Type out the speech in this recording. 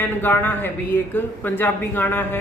गाना है भाई, एक पंजाबी गाना है।